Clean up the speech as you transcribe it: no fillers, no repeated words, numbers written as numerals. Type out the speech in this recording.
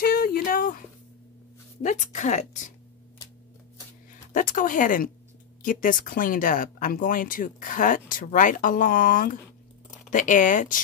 You know, let's cut. Let's go ahead and get this cleaned up. I'm going to cut right along the edge.